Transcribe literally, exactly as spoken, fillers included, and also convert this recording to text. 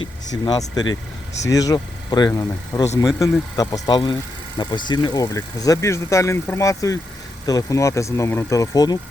сімнадцятий рік. Свіжо пригнаний, розмитнений та поставлений на постійний облік. За більш детальною інформацією телефонувати за номером телефону.